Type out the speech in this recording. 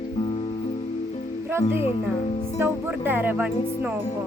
Родина, стовбур дерева міцного.